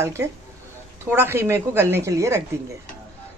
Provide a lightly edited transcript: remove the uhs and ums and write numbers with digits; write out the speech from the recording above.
डाल के थोड़ा कीमे को गलने के लिए रख देंगे।